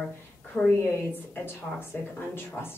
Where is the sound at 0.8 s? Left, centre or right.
Left.